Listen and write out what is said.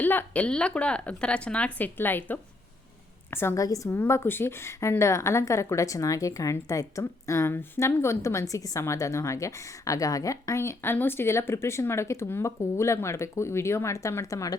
ಎಲ್ಲ ಎಲ್ಲ ಕೂಡ ಒಂಥರ ಚೆನ್ನಾಗಿ ಸೆಟ್ಲಾಯಿತು. ಸೊ ಹಂಗಾಗಿ ತುಂಬ ಖುಷಿ. ಆ್ಯಂಡ್ ಅಲಂಕಾರ ಕೂಡ ಚೆನ್ನಾಗೇ ಕಾಣ್ತಾ ಇತ್ತು. ನಮಗಂತೂ ಮನಸ್ಸಿಗೆ ಸಮಾಧಾನ. ಹಾಗೆ ಆಗ ಹಾಗೆ ಆಲ್ಮೋಸ್ಟ್ ಇದೆಲ್ಲ ಪ್ರಿಪ್ರೇಷನ್ ಮಾಡೋಕ್ಕೆ ತುಂಬ ಕೂಲಾಗಿ ಮಾಡಬೇಕು. ವಿಡಿಯೋ ಮಾಡ್ತಾ ಮಾಡ್ತಾ ಮಾಡೋದು.